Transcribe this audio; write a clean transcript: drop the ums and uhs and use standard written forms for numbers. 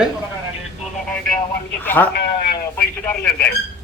तुला काय त्या वानगीच्या पैसे धरले काय?